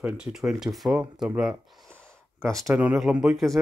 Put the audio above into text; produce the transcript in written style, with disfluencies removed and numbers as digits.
2024। তো আমরা গাছটা অনেক লম্বা অই গেছে।